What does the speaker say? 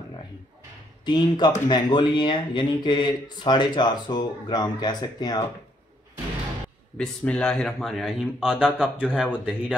3 cup mango लिए हैं, यानी कि 450 ग्राम कह सकते हैं आप। बिस्मिल्लाहिर्रहमानिर्रहीम। आधा कप जो है वो दही।